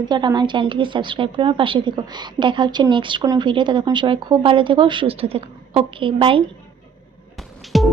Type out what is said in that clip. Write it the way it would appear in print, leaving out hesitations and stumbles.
আর আমার চ্যানেলটিকে সাবস্ক্রাইব করে আমার পাশে থেকো। দেখা হচ্ছে নেক্সট কোনো ভিডিও। ততক্ষণ সবাই খুব ভালো থেকো, সুস্থ থেকো। Okay, bye.